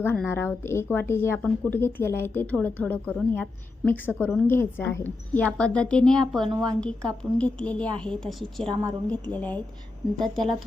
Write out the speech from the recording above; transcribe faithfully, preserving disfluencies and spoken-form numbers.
घालणार आहोत. एक वाटी जे आपण कूट घेतलेलं आहे ते थोडं थोडं करून यात मिक्स करून घ्यायचं आहे. या पद्धतीने आपण वांगी कापून घेतलेली आहेत, अशी चिरा मारून घेतलेले आहेत. नंतर त्याला.